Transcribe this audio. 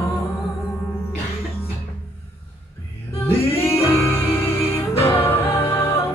Believe the